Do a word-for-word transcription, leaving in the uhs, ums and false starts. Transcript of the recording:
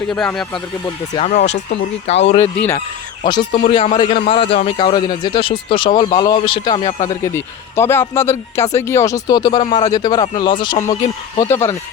থেকে ভাই আমি আপনাদেরকে বলতেছি, আমি অসুস্থ মুরগি কাউরে দিই না। অসুস্থ মুরগি আমার এখানে মারা যাও, আমি কাউরে দিই না। যেটা সুস্থ সবল ভালো হবে সেটা আমি আপনাদেরকে দিই। তবে আপনাদের কাছে গিয়ে অসুস্থ হতে পারে, মারা যেতে পারে, আপনার লসের সম্মুখীন হতে পারেন।